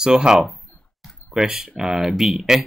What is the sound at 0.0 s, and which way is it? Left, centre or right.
Speech, centre.